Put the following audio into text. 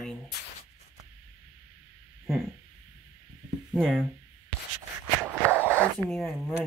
No. Doesn't mean my money.